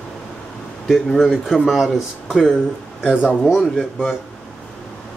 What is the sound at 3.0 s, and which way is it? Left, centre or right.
Speech, centre.